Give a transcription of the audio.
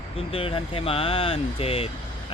분들한테만 이제.